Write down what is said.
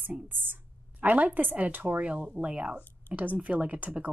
Saints. I like this editorial layout. It doesn't feel like a typical